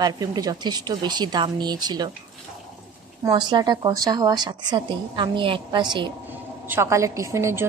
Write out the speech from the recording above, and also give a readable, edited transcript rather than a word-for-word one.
পারফিউমটি যথেষ্ট বেশি দাম নিয়েছিল। মশলাটা কষা হওয়ার সাথে সাথেই আমি একপাশে সকালে টিফিনের জন্য।